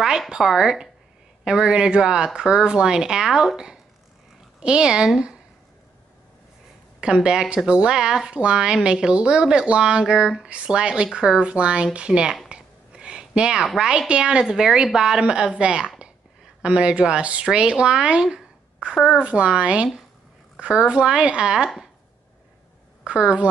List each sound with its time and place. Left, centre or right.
0.4 s speech: centre
7.0 s speech: right
12.4 s a sound: right
13.7 s speech: centre
14.0 s speech: right
14.4 s a woman's voice: centre
23.0 s speech: right